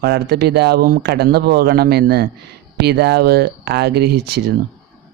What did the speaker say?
വളർത്തുപിതാവും കടന്നു പോകണമെന്ന് പിതാവ് ആഗ്രഹിച്ചിരുന്നു.